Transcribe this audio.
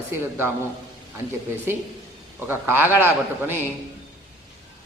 పరిశీలిద్దాము అని చెప్పేసి ఒక కాగడా పట్టుకొని.